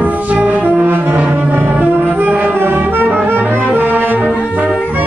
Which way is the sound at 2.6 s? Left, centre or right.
Right.